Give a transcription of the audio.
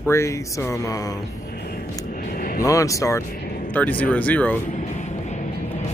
Spray some Lonstar 3000.